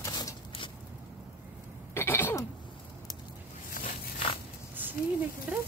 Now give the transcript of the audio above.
Sine.